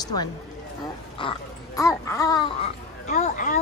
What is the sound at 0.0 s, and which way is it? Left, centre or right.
Speech, centre.